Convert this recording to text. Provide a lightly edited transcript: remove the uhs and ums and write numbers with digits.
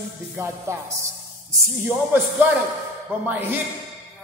The guard pass. You see, he almost got it, but my hip.